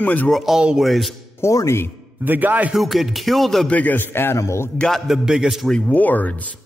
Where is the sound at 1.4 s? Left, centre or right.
Left.